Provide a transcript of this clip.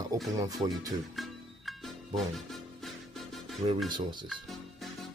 I'll open one for you too. Boom. Rare Resources.